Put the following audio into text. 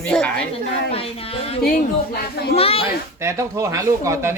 มีขาย จริง ไม่ แต่ต้องโทรหาลูกก่อนตอนนี้